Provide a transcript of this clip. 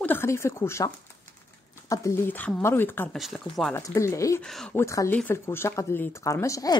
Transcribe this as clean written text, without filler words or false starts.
ودخليه في الكوشة قد اللي يتحمر ويتقرمش لك. Voilà، تبلعيه وتخليه في الكوشة قد اللي يتقرمش.